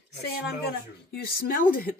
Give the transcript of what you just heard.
Saying I'm gonna... You smelled it.